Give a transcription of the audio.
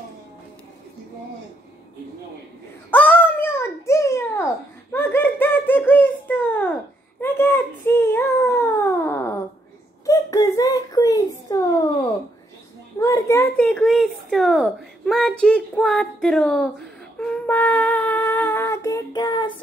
Oh mio Dio! Ma guardate questo! Ragazzi, oh! Che cos'è questo? Guardate questo! Magic 4! Ma che cazzo?